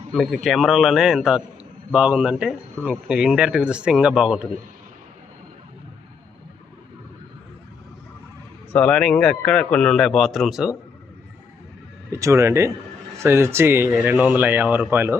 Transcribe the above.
మీకు కెమెరాలోనే ఎంత బాగుందంటే మీకు ఇండైరెక్ట్గా చూస్తే ఇంకా బాగుంటుంది. సో అలానే ఇంకా అక్కడ కొన్ని ఉన్నాయి బాత్రూమ్స్ చూడండి. సో ఇది వచ్చి 250 రూపాయలు.